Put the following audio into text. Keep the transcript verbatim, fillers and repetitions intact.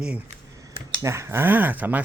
นี่เอง นะอ่าสามารถ